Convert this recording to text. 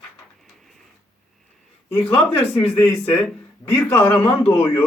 İnkılap dersimizde ise bir kahraman doğuyor.